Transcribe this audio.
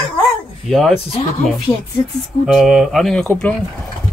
Ja, es ist gut, Mann. Auf jetzt, jetzt ist gut. Anhängerkupplung.